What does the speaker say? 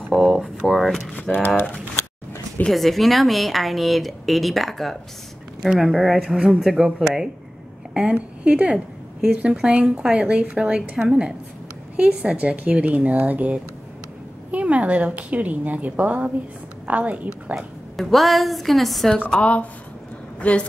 Hole for that. Because if you know me, I need 80 backups. Remember, I told him to go play, and he did. He's been playing quietly for like 10 minutes. He's such a cutie nugget. You're my little cutie nugget, Bobbies. I'll let you play. I was gonna soak off this